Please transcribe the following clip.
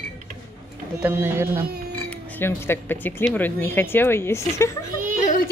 Да там, наверное, слюнки так потекли, вроде не хотела есть.